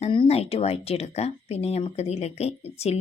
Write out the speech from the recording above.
നന്നായിട്ട് വഴറ്റിയെടുക്കുക. പിന്നെ നമുക്കിതിലേക്ക് ചില്ലി